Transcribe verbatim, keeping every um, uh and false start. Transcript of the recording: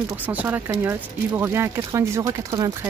Pour cent sur la cagnotte, il vous revient à quatre-vingt-dix euros quatre-vingt-treize.